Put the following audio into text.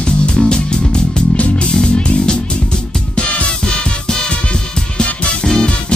(no speech)